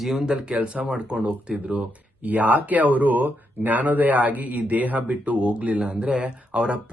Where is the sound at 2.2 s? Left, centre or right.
Right.